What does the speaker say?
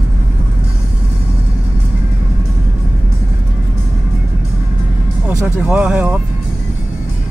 Og så til højre herop.